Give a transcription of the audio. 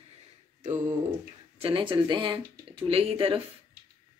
तो चलें चलते हैं चूल्हे की तरफ।